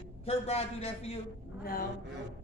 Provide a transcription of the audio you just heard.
Kurt Brown do that for you? No.